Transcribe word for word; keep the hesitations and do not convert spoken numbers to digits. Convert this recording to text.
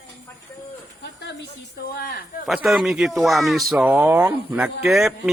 พอตเตอร์มีกี่ตัว พัตเตอร์มีกี่ตัวมีสองนะเก็บมี